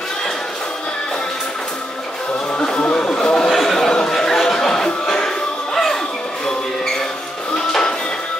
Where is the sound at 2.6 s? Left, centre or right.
Centre.